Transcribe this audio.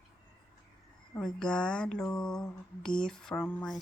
Regalo, gift from my